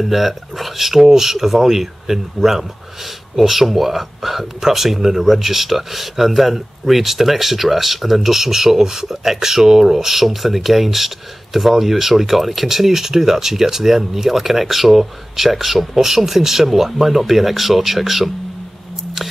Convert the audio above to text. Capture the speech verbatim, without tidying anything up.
Uh, stores a value in RAM or somewhere, perhaps even in a register, and then reads the next address and then does some sort of X O R or something against the value it's already got, and it continues to do that till you get to the end and you get like an X O R checksum or something similar. It might not be an X O R checksum.